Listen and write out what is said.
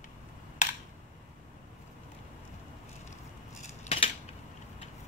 (no speech)